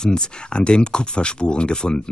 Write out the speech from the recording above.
An dem Kupferspuren gefunden.